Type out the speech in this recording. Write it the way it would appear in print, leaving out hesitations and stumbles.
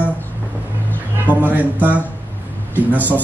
Pemerintah, Dinas.